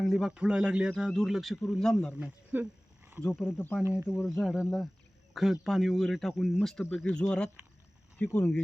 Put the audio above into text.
चांगली बाग फुलायला लागली, आता दुर्लक्ष करून जमणार नाही. जोपर्यंत पाणी आहे तोवर झाडांना खत पाणी वगैरे टाकून मस्तपैकी जोरात हे करून घे.